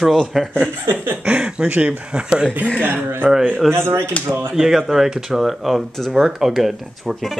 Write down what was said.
Controller. Make sure you. All right. Got it right. All right. Got the right controller. You got the right controller. Oh, does it work? Oh, good. It's working.